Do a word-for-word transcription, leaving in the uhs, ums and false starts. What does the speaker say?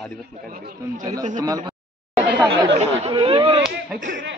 तुमच्या तुम्हाला.